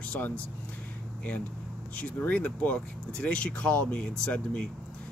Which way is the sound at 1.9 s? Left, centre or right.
Left.